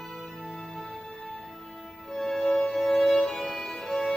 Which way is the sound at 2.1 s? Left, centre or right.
Centre.